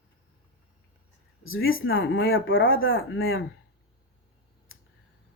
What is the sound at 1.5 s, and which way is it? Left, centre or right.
Speech, left.